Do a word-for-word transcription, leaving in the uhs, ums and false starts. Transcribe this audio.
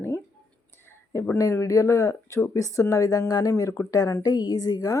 ఇప్పుడు నేను వీడియోలో చూపిస్తున్న విధంగానే మీరు కుట్టారంటే ఈజీగా.